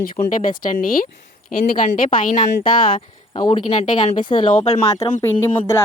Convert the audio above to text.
ఉంచుకుంటే బెస్ట్ అండి. ఎందుకంటే పైన అంతా ఉడికినట్టే కనిపిస్తుంది, లోపల మాత్రం పిండి ముద్దలు.